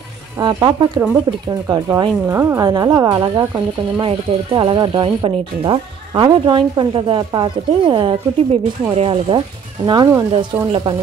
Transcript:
பாப்பாவுக்கு ரொம்ப பிடிக்கும் ட்ராயிங்லாம். அதனால் அவள் அழகாக கொஞ்சம் கொஞ்சமாக எடுத்து எடுத்து அழகாக ட்ராயிங் பண்ணிகிட்டு இருந்தா. அவள் ட்ராயிங் பண்ணுறதை பார்த்துட்டு குட்டி பேபிஸும் ஒரே அழுக, நானும் அந்த ஸ்டோனில் பண்ணி.